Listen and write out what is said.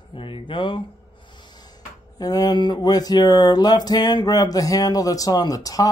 There you go. And then with your left hand, grab the handle that's on the top.